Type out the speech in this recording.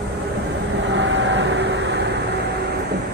(no speech)